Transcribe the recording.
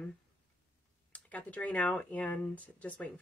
Got the drain out and just waiting.